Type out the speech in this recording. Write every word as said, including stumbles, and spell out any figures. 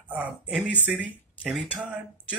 Um, any city, anytime, just